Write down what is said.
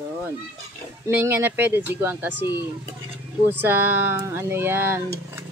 Yun. May nga na pwede siguan kasi kusang ano yan.